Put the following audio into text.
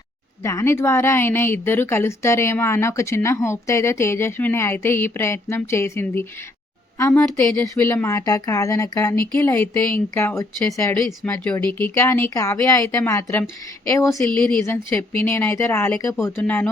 దాని ద్వారా అయినా ఇద్దరు కలుస్తారేమో అన్న ఒక చిన్న హోప్తో అయితే తేజస్విని అయితే ఈ ప్రయత్నం చేసింది. అమర్ తేజస్విల మాట కాదనక నిఖిల్ అయితే ఇంకా వచ్చేసాడు ఇస్మార్ట్ జోడీకి. కానీ కావ్య అయితే మాత్రం ఏవో సిల్లీ రీజన్స్ చెప్పి నేనైతే రాలేకపోతున్నాను.